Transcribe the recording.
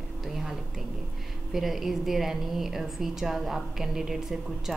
तो यहाँ लिख देंगे। फिर is there any fee charge, आप कैंडिडेट से कुछ।